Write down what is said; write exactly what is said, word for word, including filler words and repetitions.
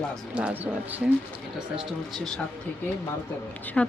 Palazzo আছে। এটা সাইজটা হচ্ছে সাত থেকে বারো তেরো। সাত।